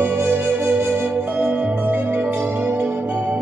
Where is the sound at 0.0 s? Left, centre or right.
Right.